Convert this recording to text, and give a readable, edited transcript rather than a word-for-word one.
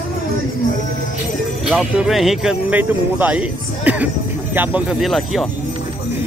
Lá o Turo Henrique no meio do mundo aí. Aqui a banca dele aqui, ó.